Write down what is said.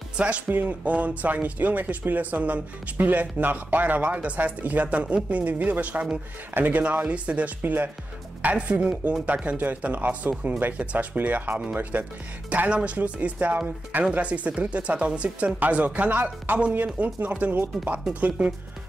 Zwei Spielen, und zwar nicht irgendwelche Spiele, sondern Spiele nach eurer Wahl. Das heißt, ich werde dann unten in die Videobeschreibung eine genaue Liste der Spiele einfügen und da könnt ihr euch dann aussuchen, welche zwei Spiele ihr haben möchtet. Teilnahmeschluss ist der 31.03.2017. Also Kanal abonnieren, unten auf den roten Button drücken.